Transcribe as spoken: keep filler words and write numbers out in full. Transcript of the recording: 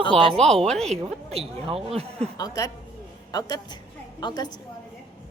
ของเว้าว่าได้ก็มาตีเฮา August August August.